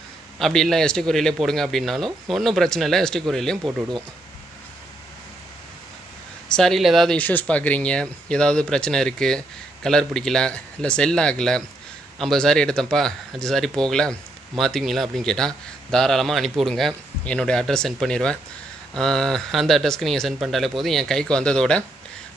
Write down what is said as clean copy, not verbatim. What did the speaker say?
அப்படி இல்லை எஸ்டி கொரியர்லேயே போடுங்க அப்படின்னாலும் ஒன்றும் பிரச்சனை இல்லை, எஸ்டி கொரியர்லேயும் போட்டு விடுவோம். சாரியில் ஏதாவது இஷ்யூஸ் பார்க்குறீங்க, ஏதாவது பிரச்சனை இருக்குது, கலர் பிடிக்கல, இல்லை செல் ஆகலை, 50 சாரி எடுத்தேன்ப்பா 5 சாரி போகலை, மாற்றிங்களா அப்படின்னு கேட்டால் தாராளமாக அனுப்பி விடுங்க. என்னுடைய அட்ரஸ் சென்ட் பண்ணிடுவேன். அந்த அட்ரஸ்க்கு நீங்கள் சென்ட் பண்ணிட்டாலே போதும். என் கைக்கு வந்ததோட.